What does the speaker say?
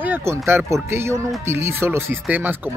Voy a contar por qué yo no utilizo los sistemas como